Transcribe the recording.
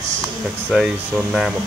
Hexay Sona.